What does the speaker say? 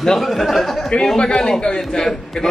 Kanino ba galing daw yan, sir?